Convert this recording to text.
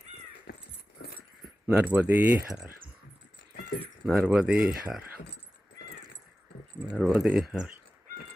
नर्मदे हर, नर्मदे हर, नर्मदे हर.